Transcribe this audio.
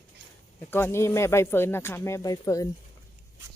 แล้วก็นี่แม่ใบเฟิร์นนะคะ แม่ใบเฟิร์น